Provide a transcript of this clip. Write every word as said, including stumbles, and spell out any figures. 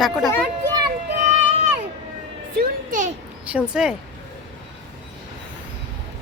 ডাকো ডাকো। শুনতে। শুনছে?